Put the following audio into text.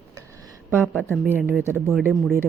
பாப்பா தம்பி ரெண்டு பேர்த்தோட பர்த்டே முடிகிற.